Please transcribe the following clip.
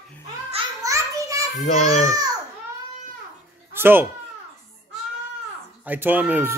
I'm watching that show. So, I told him it was.